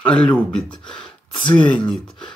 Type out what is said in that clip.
Любит, ценит.